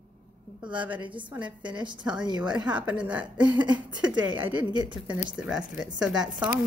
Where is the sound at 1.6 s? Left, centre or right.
Centre.